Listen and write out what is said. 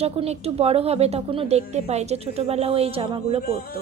যখন একটু বড় হবে তখনও দেখতে পাই যে ছোটোবেলাও এই জামাগুলো পরতো।